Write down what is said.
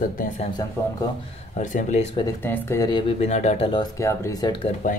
सकते हैं Samsung phone को। और सिंपली इस पर देखते हैं, इसके ज़रिए भी बिना डाटा लॉस के आप रीसेट कर पाएंगे।